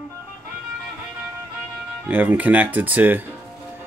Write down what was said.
We have them connected to